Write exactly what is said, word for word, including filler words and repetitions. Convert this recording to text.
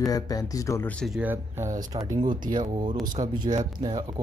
जो है पैंतीस डॉलर से जो है स्टार्टिंग होती है और उसका भी जो है।